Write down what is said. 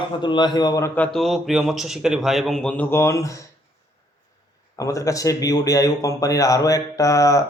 রহমতুল্লাহি ওবারাকাতু। প্রিয় মৎস্য শিকারী ভাই এবং বন্ধুগণ, আমাদের কাছে বিওডিআইও কোম্পানির আরও একটা